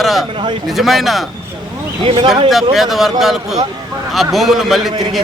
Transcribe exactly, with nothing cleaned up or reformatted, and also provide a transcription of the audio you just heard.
నిజమైన దళిత పేద వర్గాలకు ఆ భూములు మళ్ళీ తిరిగి.